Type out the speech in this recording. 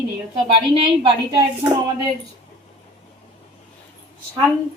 নেই, ও তো বাড়ি নেই, বাড়িটা একদম আমাদের শান্ত।